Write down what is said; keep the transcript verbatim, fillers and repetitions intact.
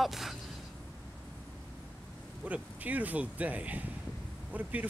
Up. What a beautiful day. What a beautiful.